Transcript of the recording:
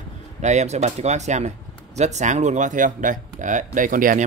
Đây em sẽ bật cho các bác xem này. Rất sáng luôn các bác thấy không? Đây, đấy, đây con đèn em.